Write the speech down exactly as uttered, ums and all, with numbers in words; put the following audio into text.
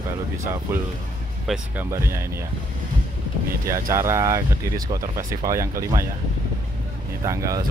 Baru bisa full face gambarnya ini ya. Ini di acara Kediri Scooter Festival yang kelima ya. Ini tanggal.